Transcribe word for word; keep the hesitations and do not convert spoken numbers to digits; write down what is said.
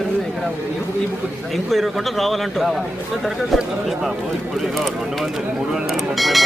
ఎకరా ఉంది. ఈ బుక్ ఈ బుక్ ఉంది సార్. ఇంకో ఇరవై గుంటలు రావాలంటావు. సరే, దరఖాస్తు పెట్టు. బాబు, ఇప్పుడు ఇగో రెండు వందల మూడు వందల ముప్పై.